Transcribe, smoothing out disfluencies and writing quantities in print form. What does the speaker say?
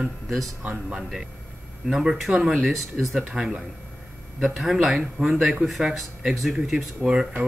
This on Monday. Number 2 on my list is the timeline. The timeline when the Equifax executives were